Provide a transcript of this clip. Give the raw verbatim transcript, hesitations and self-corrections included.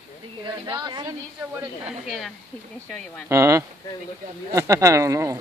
Think you got enough, Adam? See, these are what it He's gonna, he's gonna show you one. Huh? I don't know.